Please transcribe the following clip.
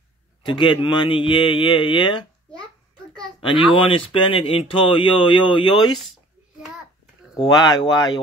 To get money, yeah. Yep, because And you want to spend it in toy, yo, yo, yoys? Yep. Why?